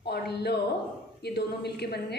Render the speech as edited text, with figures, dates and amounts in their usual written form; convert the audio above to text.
और ल, ये दोनों मिलके बन गए।